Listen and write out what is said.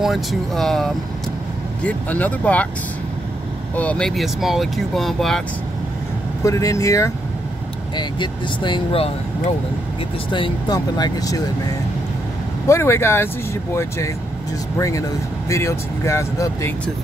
Going to get another box, or maybe a smaller Cubone box, put it in here, and get this thing rolling, get this thing thumping like it should, man. But anyway, guys, this is your boy Jay, just bringing a video to you guys, an update to